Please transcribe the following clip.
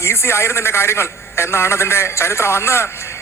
Easy ആയിരുന്നില്ല കാര്യങ്ങൾ എന്നാണ് അതിന്റെ ചരിത്രം. അന്ന്.